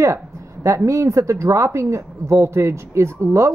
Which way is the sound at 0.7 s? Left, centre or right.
Right.